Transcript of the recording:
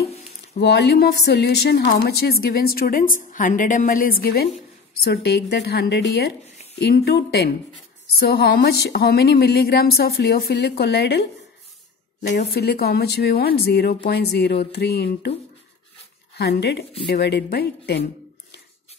Volume of solution, how much is given, students? 100 ml is given. So take that 100 here into 10. So how many milligrams of lyophilic colloidal? Lyophilic, how much we want? 0.03 into 100 divided by 10.